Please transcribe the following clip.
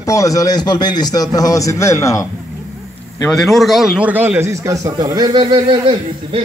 Poole seal eespool pildistajad tahavad sind veel näha. Niimoodi nurga all ja siis kässar peale. Veel, veel, veel, veel, veel, Kristin, veel.